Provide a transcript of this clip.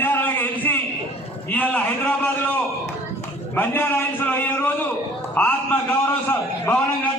బంజారాలుగా Ellyse ఇవాళ హైదరాబాద్ లో Banjara hills లో ఈ రోజు ఆత్మ గౌరవ భవనం.